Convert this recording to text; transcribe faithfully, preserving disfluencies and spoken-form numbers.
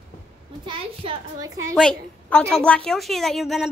What time show? What time? Wait, I'll tell Black Yoshi that you've been a